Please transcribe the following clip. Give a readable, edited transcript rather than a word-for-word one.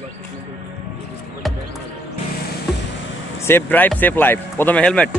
Safe drive save life. প্রথমে helmet.